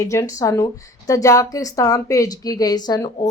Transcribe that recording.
ایجنٹ سانوں تاجکستان بھیج کے گئے سن۔